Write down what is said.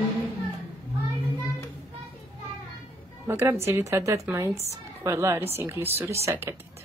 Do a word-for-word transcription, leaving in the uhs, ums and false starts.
მაგრამ ძირითადად მაინც ყველა არის ინგლისური საკეტით.